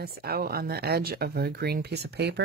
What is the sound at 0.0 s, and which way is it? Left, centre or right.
Speech, right.